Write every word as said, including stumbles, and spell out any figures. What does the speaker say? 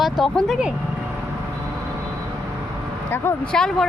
তখন থেকে দেখো বিশাল বড়।